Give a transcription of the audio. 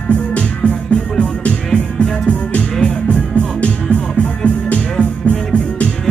Got a nipple on the ring, tattoo over here. Fucking in the air, Dominican.